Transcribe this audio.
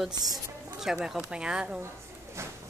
Todos que me acompanharam.